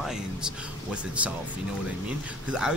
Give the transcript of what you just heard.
With itself, you know what I mean? Because I